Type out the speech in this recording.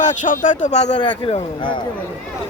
এক সপ্তাহে তো বাজারে একই রকম।